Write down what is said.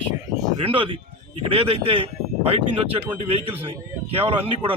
రెండోది, ఇక్కడ ఏదైతే బయట నుంచి వచ్చేటువంటి వెహికల్స్ని కేవలం అన్ని కూడా.